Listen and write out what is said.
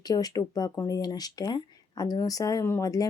ಅಷ್ಟು ಉಪ್ಪು ಹಾಕ್ಕೊಂಡಿದ್ದೇನೆ ಅಷ್ಟೇ. ಅದನ್ನು ಸಹ ಮೊದಲೇ.